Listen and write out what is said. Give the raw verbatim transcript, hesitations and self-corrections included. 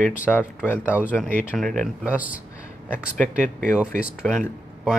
Rates are twelve thousand eight hundred and plus. Expected payoff is twelve point.